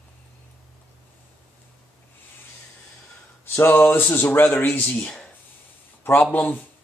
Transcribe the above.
So this is a rather easy problem.